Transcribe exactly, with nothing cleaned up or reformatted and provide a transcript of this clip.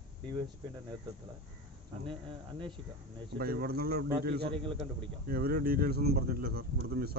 D Y S പിന്റെ നേതൃത്വത്തിൽ അന്വേ അന്വേഷിക്കാം. അന്വേഷിച്ചിട്ട് ഇവിടെ നിന്നുള്ള ഡീറ്റെയിൽസ് ബാക്കി കാര്യങ്ങൾ കണ്ടുപിടിക്കാം. ഇവർ ഡീറ്റെയിൽസ് ഒന്നും പറഞ്ഞിട്ടില്ല സാർ, ഇവിടുത്തെ മിസ്.